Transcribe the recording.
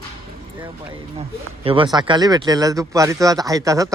हे बघ, सकाळी भेटलेला, दुपारी तो आता आहे तसा.